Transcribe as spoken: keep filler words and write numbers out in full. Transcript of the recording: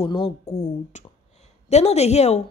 No good. Dem no dey hear o.